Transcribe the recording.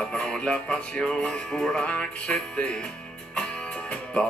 Prend de la patience pour accepter.